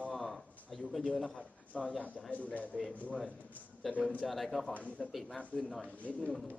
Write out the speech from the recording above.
อายุก็เยอะแล้วครับ ก็อยากจะให้ดูแลตัวเองด้วย จะเดินจะอะไรก็ขอให้มีสติมากขึ้นหน่อยนิดนึง